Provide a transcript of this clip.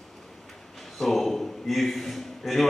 So if anyone